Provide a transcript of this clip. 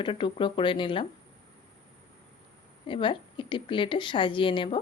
ছোট টুকরো করে নিলাম। এবার একটি প্লেটে সাজিয়ে নেব।